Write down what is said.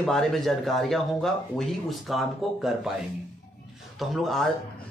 बारे में जानकारियाँ होगा वही उस काम को कर पाएंगे। तो हम लोग आज।